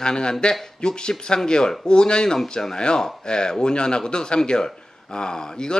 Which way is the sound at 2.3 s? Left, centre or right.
Centre.